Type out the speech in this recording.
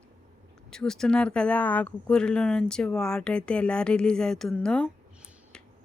చూస్తున్నారు కదా, ఆకుకూరల నుంచి వాటర్ అయితే ఎలా రిలీజ్ అవుతుందో.